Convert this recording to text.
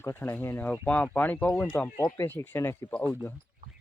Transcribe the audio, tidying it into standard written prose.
કઠણા છે ને હવે પાણી પાવું હોય ને તો આમ પોપેથી શેનેથી પાવું જોઈએ.